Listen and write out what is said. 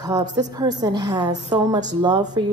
Cups. This person has so much love for you.